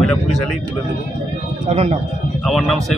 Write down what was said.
মহিলা পুলিশ এলেই তুলে দেবো। আপনার নাম? আমার নাম শেখ।